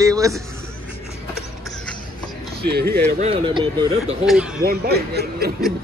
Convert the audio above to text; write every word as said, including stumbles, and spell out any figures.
It was. Shit, he ate around that motherfucker. That's the whole one bite.